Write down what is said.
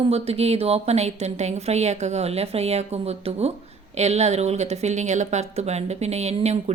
ಒಂಬತ್ತಿಗೆ ಇದು ಓಪನ್ ಐತುಂಟ ಹಿಂಗೆ fry ಹಾಕಾಗವಲ್ಲೆ. Fry ಹಾಕೊಂಬೊತ್ತಿಗೂ ಎಲ್ಲ ಅದ್ರ ಉಲ್ಗತ್ತೆ ಫಿಲ್ಲಿಂಗ್ ಎಲ್ಲ ಪರ್ತು ಬಂಡು ಪಿನ್ನ ಎಣ್ಣೆ.